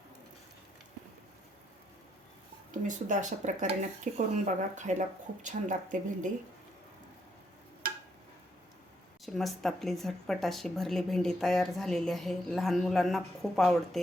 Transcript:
तुम्ही सुद्धा अशा प्रकारे नक्की करून बघा, खायला खूप छान लागते भेंडी. अशी मस्त आपली झटपट अशी भरली भेंडी तयार झालेली आहे. लहान मुलांना खूप आवडते.